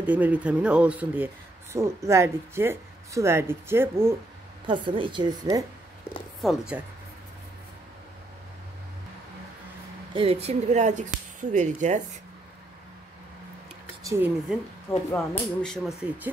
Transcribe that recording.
Demir vitamini olsun diye. Su verdikçe bu pasını içerisine salacak. Evet, şimdi birazcık su vereceğiz. Çiçeğimizin toprağına yumuşaması için.